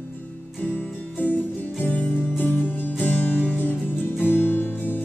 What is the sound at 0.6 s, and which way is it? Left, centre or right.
Music, left.